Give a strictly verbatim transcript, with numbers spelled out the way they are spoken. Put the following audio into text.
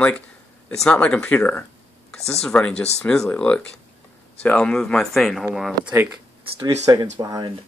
Like, it's not my computer, because this is running just smoothly, look. So I'll move my thing, hold on, it'll take, it's three seconds behind.